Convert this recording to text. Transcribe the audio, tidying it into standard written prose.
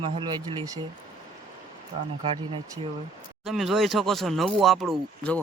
હલવાઈ ગયેલી છે, તો આને કાઢી નાખીએ હવે. તમે જોઈ શકો છો નવું આપણું જુઓ.